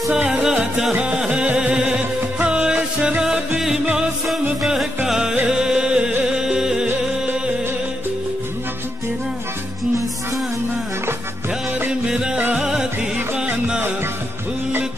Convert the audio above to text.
सारा जहां है, हाय शराबी मौसम बहकाए। रूप तेरा मस्ताना, प्यार मेरा दीवाना, भूल।